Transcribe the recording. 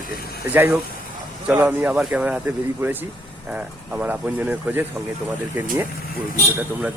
যাই হোক, চলো আমি আবার ক্যামেরা হাতে বেরিয়ে পড়েছি আমার আপনজনের খোঁজে, সঙ্গে তোমাদেরকে নিয়ে পুরো ভিডিওটা তোমরা।